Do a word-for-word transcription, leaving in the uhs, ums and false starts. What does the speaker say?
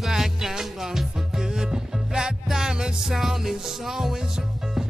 Like I'm gone for good. Black Diamond sound is always.